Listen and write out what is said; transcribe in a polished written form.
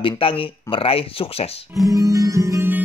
Bintangi meraih sukses.